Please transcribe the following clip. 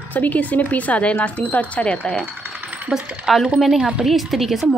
सभी के हिस्से में पीस आ जाए नाश्ते में तो अच्छा रहता है। बस आलू को मैंने यहाँ पर ही इस तरीके से।